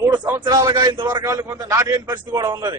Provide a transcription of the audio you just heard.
3 సంవత్సరాలుగా ఇంతవరకు వాళ్ళు కొంత నాటేని పరిస్థితి కూడా ఉన్నది.